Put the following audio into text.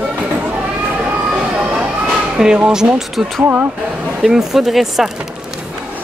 Et les rangements tout autour, hein. Il me faudrait ça.